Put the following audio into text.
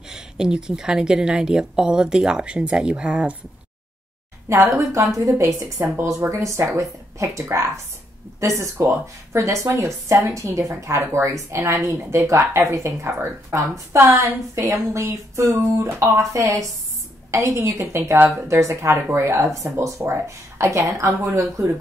and you can kind of get an idea of all of the options that you have. Now that we've gone through the basic symbols, we're going to start with pictographs. This is cool. For this one, you have 17 different categories, and I mean, they've got everything covered from fun, family, food, office, anything you can think of, there's a category of symbols for it. Again, I'm going to include a